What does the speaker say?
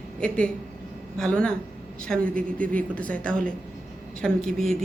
এতে ভালো না? স্বামী যদি দ্বিতীয় বিয়ে করতে চায় তাহলে স্বামীকে বিয়ে।